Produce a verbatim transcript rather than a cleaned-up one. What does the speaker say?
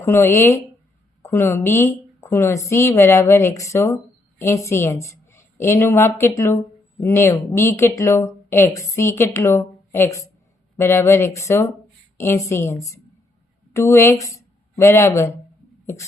ખૂણો એ, ખૂણો બી, ખૂણો સી બરાબર એકસો એંસી અંશ. એનું માપ કેટલું? નેવું. બી કેટલો? એક્સ. સી કેટલો? એક્સ બરાબર એકસો એંસી અંશ. ટુ એક્સ બરાબર.